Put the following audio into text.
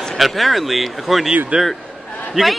And apparently, according to you, they're... You